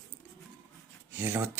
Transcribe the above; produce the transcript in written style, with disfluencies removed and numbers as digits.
Hello.